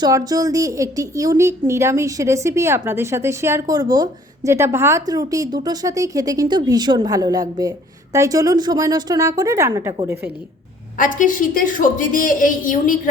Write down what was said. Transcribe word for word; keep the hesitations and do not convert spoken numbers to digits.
চটজলদি একটি ইউনিক নিরামিষ রেসিপি আপনাদের সাথে শেয়ার করব, যেটা ভাত রুটি দুটোর সাথেই খেতে কিন্তু ভীষণ ভালো লাগবে। তাই চলুন সময় নষ্ট না করে রান্নাটা করে ফেলি। আজকে শীতের সবজি দিয়ে এই ইউনিক।